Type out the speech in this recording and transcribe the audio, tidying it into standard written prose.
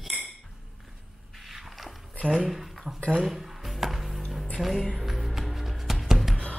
Ok, ok, ok.